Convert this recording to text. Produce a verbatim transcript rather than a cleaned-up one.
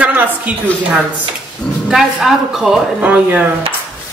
I don't know how to keep it with your hands. Guys, I have a cut. And oh yeah.